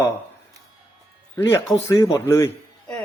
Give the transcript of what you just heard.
เรียกเขาซื้อหมดเลย